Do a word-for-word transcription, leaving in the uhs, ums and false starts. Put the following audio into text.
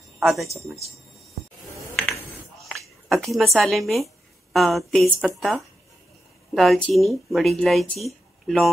आधा चम्मच। अखे मसाले में तेज़ पत्ता, दालचीनी, बड़ी इलायची, लौंग।